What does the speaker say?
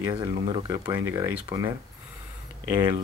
El número que pueden llegar a disponer. El